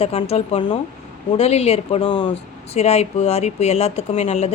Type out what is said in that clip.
Control பண்ணும். உடலில் ஏற்படும் சிராய்ப்பு, அரிப்பு எல்லாத்துக்குமே நல்லது.